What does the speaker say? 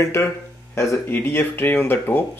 Printer has an ADF tray on the top.